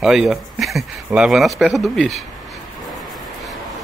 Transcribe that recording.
Aí, ó. Lavando as peças do bicho.